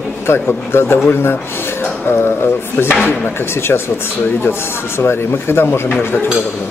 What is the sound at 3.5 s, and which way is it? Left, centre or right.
Speech, left.